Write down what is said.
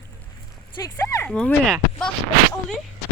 Çeksene. Mami. Bak alayım.